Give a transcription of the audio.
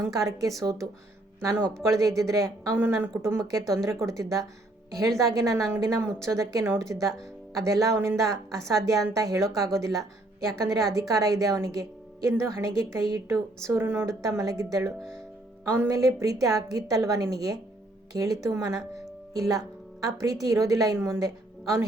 ಅಹಂಕಾರಕ್ಕೆ ಸೋತು. ನಾನು ಒಪ್ಕೊಳ್ಳದೆ ಇದ್ದಿದ್ರೆ ಅವನು ನನ್ನ ಕುಟುಂಬಕ್ಕೆ ತೊಂದರೆ ಕೊಡ್ತಿದ್ದ. ಹೇಳ್ದಾಗೆ ನನ್ನ ಅಂಗಡಿನ ಮುಚ್ಚೋದಕ್ಕೆ ನೋಡ್ತಿದ್ದ. ಅದೆಲ್ಲ ಅವನಿಂದ ಅಸಾಧ್ಯ ಅಂತ ಹೇಳೋಕ್ಕಾಗೋದಿಲ್ಲ, ಯಾಕಂದರೆ ಅಧಿಕಾರ ಇದೆ ಅವನಿಗೆ ಎಂದು ಹಣೆಗೆ ಕೈ ಇಟ್ಟು ಸೂರು ನೋಡುತ್ತಾ ಮಲಗಿದ್ದಳು. ಅವನ ಮೇಲೆ ಪ್ರೀತಿ ಆಗಿತ್ತಲ್ವಾ ನಿನಗೆ? ಕೇಳಿತು ಮನ. ಇಲ್ಲ, ಆ ಪ್ರೀತಿ ಇರೋದಿಲ್ಲ ಇನ್ನು ಮುಂದೆ. ಅವನು.